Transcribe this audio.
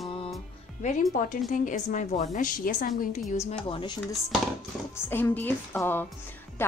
Very important thing is my varnish. Yes, I'm going to use my varnish in this MDF.